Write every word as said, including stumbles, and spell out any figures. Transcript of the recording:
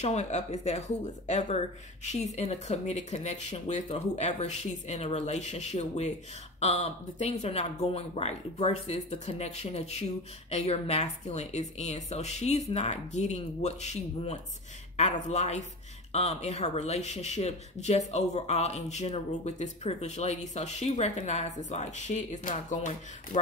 Showing up is that whoever she's in a committed connection with or whoever she's in a relationship with, um, the things are not going right versus the connection that you and your masculine is in. So she's not getting what she wants out of life, um, in her relationship, just overall in general with this privileged lady. So she recognizes like shit is not going right.